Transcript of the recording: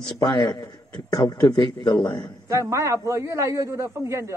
Inspired to cultivate the land. 在玛雅坡，越来越多的奉献者。